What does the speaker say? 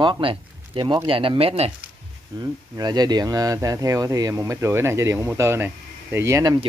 Mót này, dây mót dài 5 m này. Là dây điện theo thì 1,5 m này, dây điện của motor này thì giá 5 triệu.